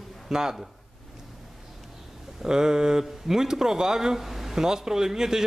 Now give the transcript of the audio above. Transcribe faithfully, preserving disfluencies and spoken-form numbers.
Nada. Uh, muito provável que o nosso probleminha esteja